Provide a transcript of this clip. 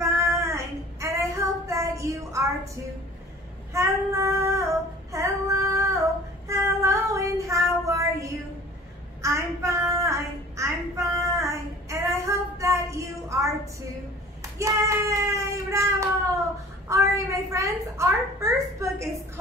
Fine, and I hope that you are too. Hello, hello, hello, and how are you? I'm fine, and I hope that you are too. Yay, bravo! All right, my friends, our first book is called